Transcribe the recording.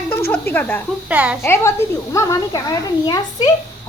একদম সত্যি কথা। খুব ট্যাস। এই বল দিদি, উমা আমি ক্যামেরাটা নিয়ে আসছি।